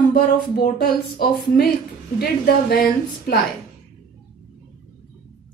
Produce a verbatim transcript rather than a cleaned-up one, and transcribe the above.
Number of bottles of milk did the van supply?